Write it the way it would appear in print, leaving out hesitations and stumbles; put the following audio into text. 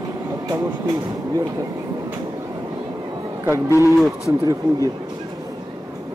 От того, что их вертят, как белье в центрифуге.